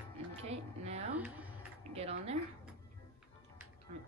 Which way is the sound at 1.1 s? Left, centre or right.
Centre.